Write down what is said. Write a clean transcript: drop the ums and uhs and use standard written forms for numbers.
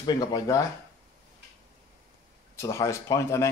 Bring up like that to the highest point, and then